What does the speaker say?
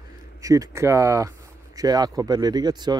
Circa c'è acqua per l'irrigazione.